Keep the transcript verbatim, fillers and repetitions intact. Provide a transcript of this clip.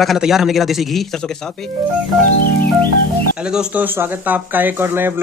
खाना तैयार, हमने गिरा देसी घी सरसों के साग पे। हेलो दोस्तों, स्वागत है आपका एक और नए ब्लॉग।